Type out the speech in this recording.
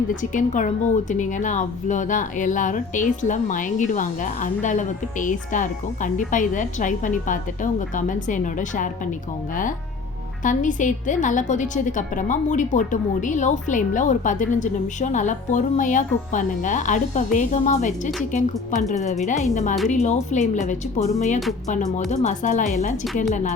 இந்த சிக்கன் குழம்பும் ஊற்றுனீங்கன்னா அவ்வளோதான், எல்லாரும் டேஸ்ட்டில் மயங்கிடுவாங்க. அந்த அளவுக்கு டேஸ்ட்டாக இருக்கும். கண்டிப்பாக இதை ட்ரை பண்ணி பார்த்துட்டு உங்கள் கமெண்ட்ஸ் என்னோட ஷேர் பண்ணிக்கோங்க. தண்ணி சேர்த்து நல்லா கொதிச்சதுக்கப்புறமா மூடி போட்டு மூடி லோ ஃப்ளேமில் ஒரு 15 நிமிஷம் நல்லா பொறுமையாக குக் பண்ணுங்கள். அடுப்பை வேகமாக வச்சு சிக்கன் குக் பண்ணுறதை விட இந்த மாதிரி லோ ஃப்ளேமில் வச்சு பொறுமையாக குக் பண்ணும் போது மசாலா எல்லாம் சிக்கனில்.